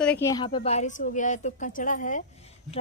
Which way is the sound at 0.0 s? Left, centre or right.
Centre.